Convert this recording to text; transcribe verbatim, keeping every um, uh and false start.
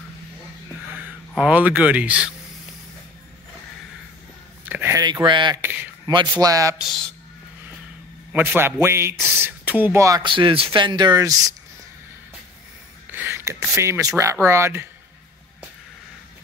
All the goodies. Got a headache rack, mud flaps, mud flap weights, toolboxes, fenders. Got the famous rat rod.